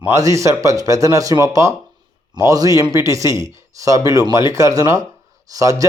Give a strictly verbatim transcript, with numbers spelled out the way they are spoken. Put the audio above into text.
మాజీ సర్పంచ్ పెద్ద నరసింహప్ప, మాజీ ఎంపీటీసీ సభ్యులు మల్లికార్జున, సజ్జ.